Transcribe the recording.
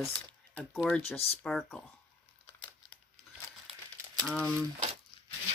A gorgeous sparkle.